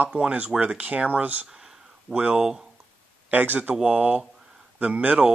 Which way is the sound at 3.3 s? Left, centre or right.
Right.